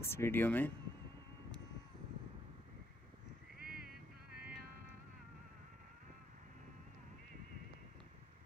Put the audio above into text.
Video में।